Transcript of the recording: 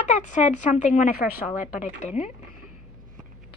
That said something when I first saw it, but it didn't.